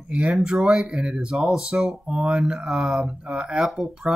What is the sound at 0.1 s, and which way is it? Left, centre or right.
Speech, right.